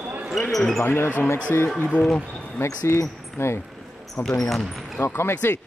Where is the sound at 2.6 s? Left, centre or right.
Left.